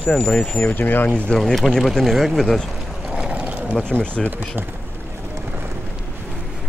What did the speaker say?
Chciałem do niej, czy nie będzie miała nic zdrownie, bo nie będę miał jak wydać. Zobaczymy, czy coś odpisze.